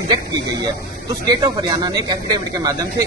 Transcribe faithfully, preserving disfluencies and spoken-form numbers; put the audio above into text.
Reject की गई है। तो स्टेट ऑफ हरियाणा ने एक एफिडेविट के माध्यम से।